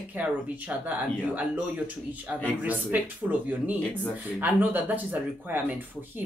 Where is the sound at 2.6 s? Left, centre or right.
Right.